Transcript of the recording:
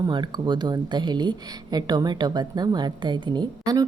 ಮಾಡ್ಕೋಬೋದು ಅಂತ ಹೇಳಿ ಟೊಮೆಟೊ ಬಾತ್ನ ಮಾಡ್ತಾಯಿದ್ದೀನಿ ನಾನು.